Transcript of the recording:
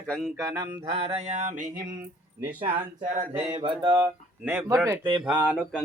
కంకణం ధారయామి. నిశాంచర దేవత నివృత్తి భాను.